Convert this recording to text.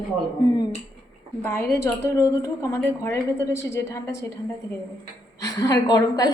বাইরে যতই রোদ উঠুক, আমাদের ঘরের ভেতরে এসে যে ঠান্ডা সে ঠান্ডা থেকে যাবে। আর গরমকালে।